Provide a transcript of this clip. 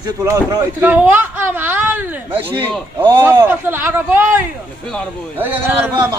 زيت والهوا اتروقت. تروقها يا معلم. ماشي. ظبط العربية. فين العربية؟ هي دي العربية.